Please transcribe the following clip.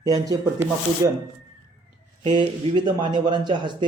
यांचे प्रतिमापूजन हे विविध मान्यवरांच्या हस्ते.